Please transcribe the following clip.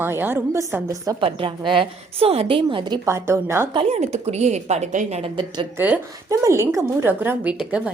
மாயா ரொம்ப சந்தோஷப்படுறாங்க. ஸோ அதே மாதிரி பார்த்தோன்னா கல்யாணத்துக்குரிய ஏற்பாடுகள் நடந்துட்டுருக்கு. நம்ம லிங்கமும் ரகுராம் வீட்டுக்கு.